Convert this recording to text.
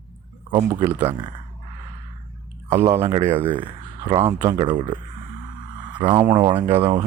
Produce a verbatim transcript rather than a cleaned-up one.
வம்புக்கு இழுத்தாங்க. அல்லாலாம் கிடையாது, ராம் தான் கடவுள், ராமனை வணங்காதவங்க.